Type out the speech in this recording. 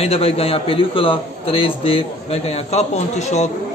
Ainda vai ganhar película 3D, vai ganhar capa anti-choque.